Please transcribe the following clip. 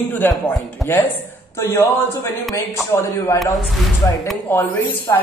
To their point, yes. So here also, when you make sure that you write down speech writing, always try.